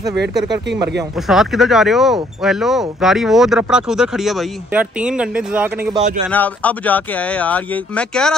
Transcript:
Wait कर करके ही मर गया हूँ। और साथ किधर जा रहे हो? हेलो, गाड़ी वो उधर अपना उधर खड़ी है भाई। यार 3 घंटे इंतजार करने के बाद जो है ना अब जाके आया यार। ये मैं कह रहा।